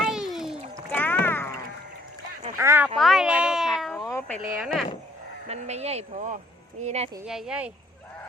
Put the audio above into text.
จ้า อ้าวปล่อยแล้ว อ๋อไปแล้วนะ มันไม่ใหญ่พอ มีนะสีใหญ่ๆ